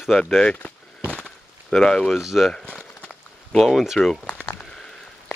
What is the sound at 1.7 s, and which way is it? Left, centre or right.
Speech, centre.